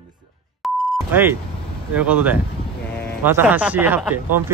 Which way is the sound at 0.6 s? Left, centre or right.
Centre.